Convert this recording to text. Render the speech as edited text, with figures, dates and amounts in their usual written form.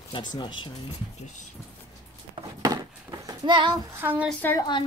That's not shiny. Just. Now I'm gonna start on.